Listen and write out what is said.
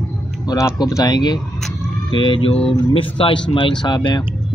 और आपको बताएंगे कि जो मिफ्ताह इस्माइल साहब हैं।